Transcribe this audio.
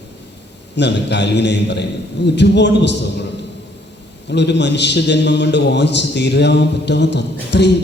എന്നാണ് കാൽവിനായും പറയുന്നത്. ഒരുപാട് പുസ്തകങ്ങളുണ്ട്. നിങ്ങളൊരു മനുഷ്യജന്മം കൊണ്ട് വായിച്ച് തീരാൻ പറ്റാത്ത അത്രയും.